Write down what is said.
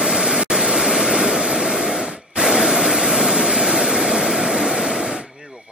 Hier.